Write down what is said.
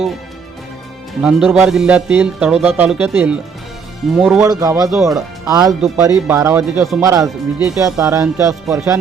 नंदुरबार जिल्ह्यातील तळोदा तालुक्यातील मोरवड गावाजवळ आज दुपारी 12 वाजेच्या सुमारास विजेच्या तारांच्या स्पर्शाने.